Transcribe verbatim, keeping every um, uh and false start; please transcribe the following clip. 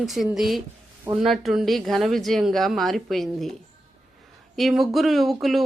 చింది ఉన్నట్టుండి ఘన విజయంగా మారిపోయింది. ఈ ముగ్గురు యువకులు.